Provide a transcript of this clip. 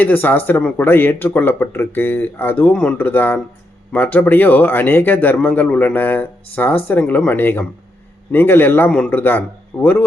சாஸ்திரமும் கூட ஏற்றுக்கொள்ளப்பட்டிருக்கு. அதுவும் ஒன்றுதான். மற்றபடியோ அநேக தர்மங்கள் உள்ளன, சாஸ்திரங்களும் அநேகம். நீங்கள் எல்லாம் ஒன்றுதான். ஒரு